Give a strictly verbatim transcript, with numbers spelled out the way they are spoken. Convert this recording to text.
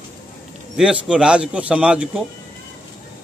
देश को, राज्य को, समाज को।